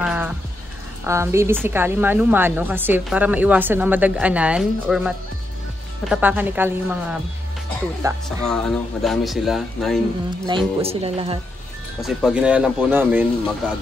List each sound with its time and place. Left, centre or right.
0.0 s music: centre
1.0 s a woman's voice: centre
8.5 s a woman's voice: centre
10.4 s speech: centre
12.0 s a woman's voice: centre